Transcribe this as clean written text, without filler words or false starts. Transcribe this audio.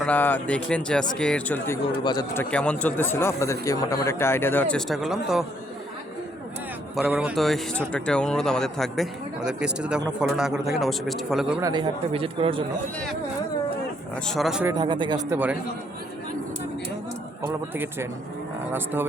আপনারা দেখলেন যে আজকের চলতি গরুর বাজার দুটো কেমন চলতেছিল, আপনাদেরকে মোটামুটি একটা আইডিয়া দেওয়ার চেষ্টা করলাম। তো বরাবর মতো ছোট্ট একটা অনুরোধ আমাদের থাকবে, আমাদের পেজটি যদি এখনো ফলো না করে থাকেন অবশ্যই পেজটি ফলো করবেন। আর এই হাটটা ভিজিট করার জন্য সরাসরি ঢাকা থেকে আসতে পারেন, কমলাপুর থেকে ট্রেন আসতে হবে।